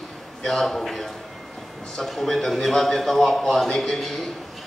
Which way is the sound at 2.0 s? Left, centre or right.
Centre.